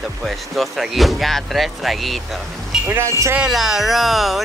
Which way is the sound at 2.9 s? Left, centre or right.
Right.